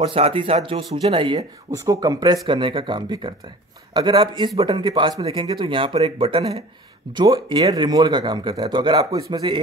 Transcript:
और साथ ही साथ जो सूजन आई है उसको कंप्रेस करने का काम भी करता है। अगर आप इस बटन के पास में देखेंगे तो यहाँ पर एक बटन है जो एयर रिमूवल का काम करता है। तो अगर आपको इसमें से